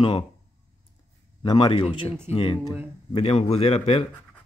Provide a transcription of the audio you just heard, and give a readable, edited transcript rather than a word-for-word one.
No, la Mariuccia, niente. Vediamo cos'era per.